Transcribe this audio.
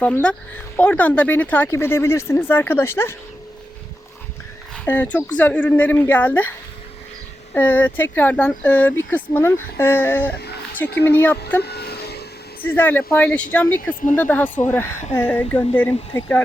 Sayfamda. Oradan da beni takip edebilirsiniz arkadaşlar. Çok güzel ürünlerim geldi. Tekrardan bir kısmının çekimini yaptım. Sizlerle paylaşacağım. Bir kısmını da daha sonra gönderim tekrar.